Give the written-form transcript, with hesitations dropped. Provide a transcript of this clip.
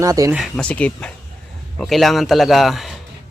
Natin, masikip. O, kailangan talaga.